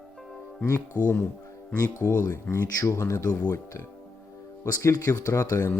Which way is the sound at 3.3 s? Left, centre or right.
Left.